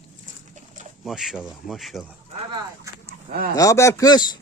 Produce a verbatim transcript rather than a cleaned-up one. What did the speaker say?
Maşallah maşallah. Ne haber kız?